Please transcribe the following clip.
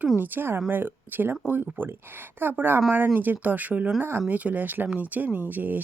নিচে, আর আমরা ছিলাম ওই উপরে। তারপরে আমার আর নিজের তর সইল না, আমিও চলে আসলাম নিচে। নিচে।